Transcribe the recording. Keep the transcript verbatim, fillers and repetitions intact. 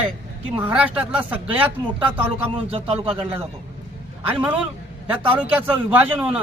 की महाराष्ट्रातला सगळ्यात मोठा तालुका म्हणून जत तालुका गणला जातो आणि म्हणून या तालुक्याचं विभाजन होणं.